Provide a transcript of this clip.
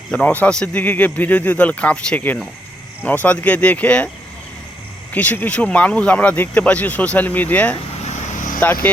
নওশাদ সিদ্দিকীকে বিরোধী দল কাঁপছে কেন? নওশাদকে দেখে কিছু কিছু মানুষ আমরা দেখতে পাচ্ছি সোশ্যাল মিডিয়ায় তাকে।